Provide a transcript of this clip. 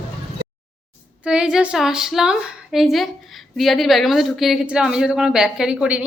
তো এই জাস্ট আসলাম, এই যে রিয়াদির ব্যাগের মধ্যে ঢুকিয়ে রেখেছিলাম, আমি যেহেতু কোনো ব্যাগ ক্যারি করিনি।